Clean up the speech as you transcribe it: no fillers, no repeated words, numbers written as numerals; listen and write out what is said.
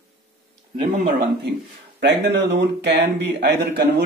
Remember one thing, pregnenolone can be either converted